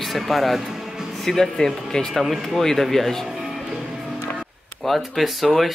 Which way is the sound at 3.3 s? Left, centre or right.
Centre.